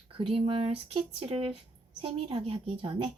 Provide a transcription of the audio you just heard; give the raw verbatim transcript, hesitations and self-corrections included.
그림을 스케치를 세밀하게 하기 전에.